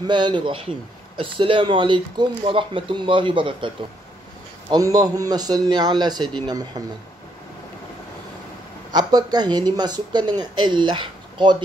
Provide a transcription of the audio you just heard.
Bismillahirrahmanirrahim. Assalamualaikum warahmatullahi wabarakatuh. Allahumma salli ala Sayyidina Muhammad. Apakah yang dimaksudkan dengan illah?